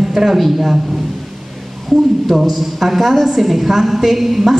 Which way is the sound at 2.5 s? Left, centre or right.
Centre.